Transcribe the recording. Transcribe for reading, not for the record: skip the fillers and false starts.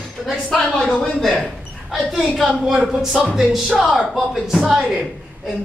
The next time I go in there, I think I'm going to put something sharp up inside him and